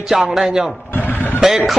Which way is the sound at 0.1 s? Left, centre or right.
Centre.